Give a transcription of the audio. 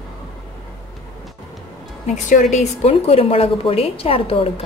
Next 1 teaspoon കുരുമുളക് പൊടി ചേർത്ത് കൊടുക്കുക.